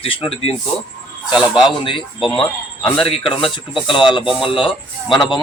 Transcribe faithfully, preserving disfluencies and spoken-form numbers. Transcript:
కృష్ణుడి దీంతో చాలా బాగుంది బొమ్మ. అందరికి ఇక్కడ ఉన్న చుట్టుపక్కల వాళ్ళ బొమ్మల్లో మన బొమ్మ.